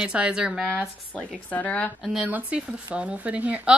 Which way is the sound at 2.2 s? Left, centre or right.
Centre.